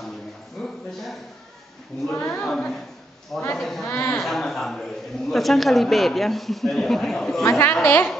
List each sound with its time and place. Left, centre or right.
0.6 s a sound: centre
2.2 s a woman's voice: centre
7.4 s a woman's voice: left